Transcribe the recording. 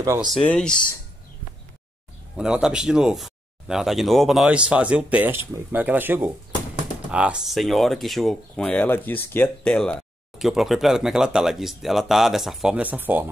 Pra vocês. Vamos levantar a bicha de novo. Levantar de novo pra nós fazer o teste, como é que ela chegou. A senhora que chegou com ela disse que é tela. Que eu procurei pra ela como é que ela tá. Ela disse, ela tá dessa forma, dessa forma.